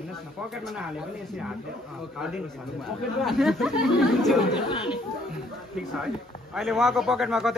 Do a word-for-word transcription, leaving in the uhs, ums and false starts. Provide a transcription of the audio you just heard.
हेर्नुहोस् न, पकेटमा नहाले पनि यसरी हातले हालिदिनुहोस् न। ठिक छ है। अहिले उहाँको पकेटमा कति?